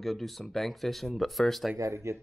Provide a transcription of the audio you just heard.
Go do some bank fishing, but first I got to get